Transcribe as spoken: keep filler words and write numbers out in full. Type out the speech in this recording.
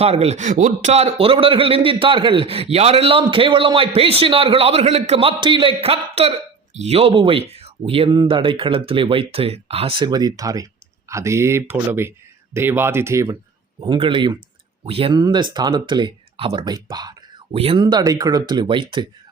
உற்றார் உறவினர்கள் நிந்தித்தார்கள், யாரெல்லாம் கேவலமாய் பேசினார்கள், அவர்களுக்கு மத்தியிலே கர்த்தர் யோபுவை உயர்ந்த அடைக்கலத்திலே வைத்து ஆசிர்வதித்தாரே. அதே போலவே தேவாதி தேவன் உங்களையும் உயர்ந்த ஸ்தானத்திலே அவர் வைப்பார். உயர்ந்த அடைக்கலத்திலே வைத்து.